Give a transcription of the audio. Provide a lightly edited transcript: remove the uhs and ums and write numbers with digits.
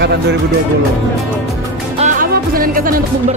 Angkatan 2020. Apa pesan dan kesan untuk bukber?